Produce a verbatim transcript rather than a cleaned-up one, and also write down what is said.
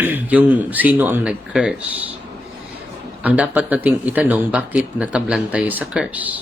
Yung sino ang nag-curse. Ang dapat nating itanong, bakit natablan tayo sa curse?